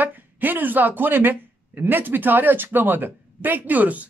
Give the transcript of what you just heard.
Henüz daha Konami net bir tarih açıklamadı. Bekliyoruz.